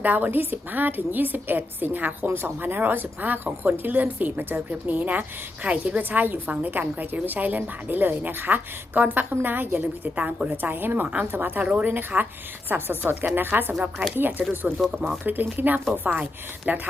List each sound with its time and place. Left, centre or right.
0.0 s a woman's voice: right
11.6 s a woman's voice: right
11.9 s a woman's voice: right
14.7 s a woman's voice: right